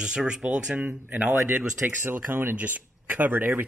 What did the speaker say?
A service bulletin, and all I did was take silicone and just covered everything.